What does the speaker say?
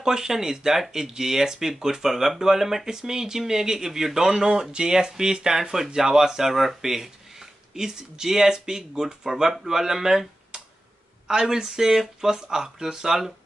Question is that is JSP good for web development? It's me, Jimmy. If you don't know, JSP stands for Java Server Page. Is JSP good for web development? I will say first ask yourself.